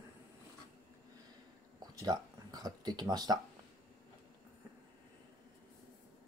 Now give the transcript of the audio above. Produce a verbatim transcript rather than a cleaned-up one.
こちら買ってきました。